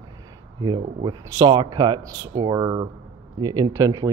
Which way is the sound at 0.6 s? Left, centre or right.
Centre.